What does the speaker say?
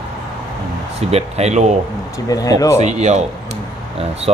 11 ไฮโล 11 ไฮโล 6 สี่เอี่ยว